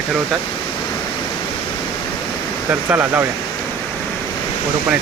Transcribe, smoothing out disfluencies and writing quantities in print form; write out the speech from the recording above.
ठरवतात. तर चला जाऊया. पोरं पण.